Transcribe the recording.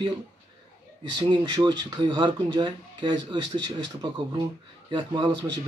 یہِ سِنٛگِنٛگ شو چھِ، تھٲیِو ہر کُنہِ جایہِ، کیٛازِ أسۍ تہِ چھِ، أسۍ تہِ پَکو برٛونٛہہ۔ یَتھ محلَس منٛز چھِ۔